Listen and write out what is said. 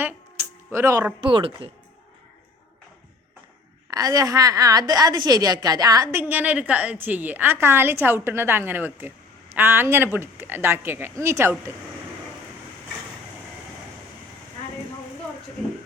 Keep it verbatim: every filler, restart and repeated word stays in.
ഒരു ഉറപ്പ് കൊടുക്ക്. അത് ഹ- ആ, അത് അത് ശരിയാക്കാതെ അതിങ്ങനെ ഒരു ചെയ്യ്. ആ കാല് ചവിട്ടുന്നത് അങ്ങനെ വെക്ക്. ആ, അങ്ങനെ പിടിക്ക്, ഇതാക്കിയൊക്കെ. ഇനി ചവിട്ട്. സൗണ്ട് കുറച്ചിട്ട്.